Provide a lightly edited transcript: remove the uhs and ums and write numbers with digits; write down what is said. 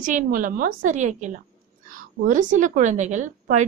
சிகிச்சையின் மூலமாக சரியாக்கலாம். ஒரு சில குழந்தைகள்.